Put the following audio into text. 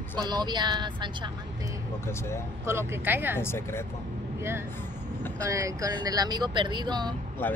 Con novia, sancha, amante. Lo que sea. Con lo que caiga. En secreto. Yeah. Con el amigo perdido. La.